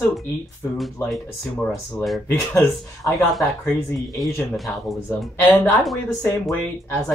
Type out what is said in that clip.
Eat food like a sumo wrestler because I got that crazy Asian metabolism, and I weigh the same weight as I